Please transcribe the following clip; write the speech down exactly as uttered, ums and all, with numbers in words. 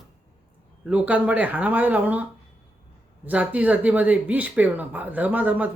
लोकांमध्ये हाणामारी लावणं, जाती जातीमध्ये विष पेरणं, धर्माधर्मात.